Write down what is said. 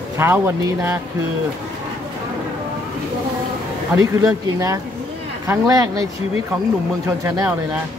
เช้าวันนี้นะคือ อันนี้คือเรื่องจริงนะ ครั้งแรกในชีวิตของหนุ่มเมืองชล Channel เลยนะ